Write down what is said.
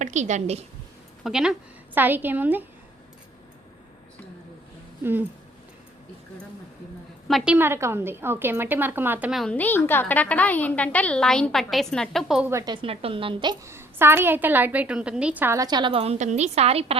ఇప్పటికి ఇదండి. ఓకేనా? శారీకి ఏముంది? ఇక్కడ మట్టి మరక. మట్టి మరక ఉంది. ఓకే, మట్టి మరక మాత్రమే ఉంది. ఇంకా అక్కడక్కడ ఏంటంటే లైన్ పట్టేసినట్టు, పోగు పట్టేసినట్టు ఉందంతే. శారీ అయితే లైట్ వెయిట్ ఉంటుంది, చాలా చాలా బాగుంటుంది శారీ.